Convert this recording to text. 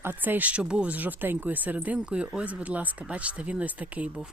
А цей, що був з жовтенькою серединкою, ось, будь ласка, бачите, він ось такий був.